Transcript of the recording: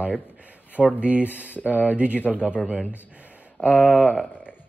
For this digital government.